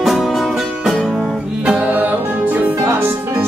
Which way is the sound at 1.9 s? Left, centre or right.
Right.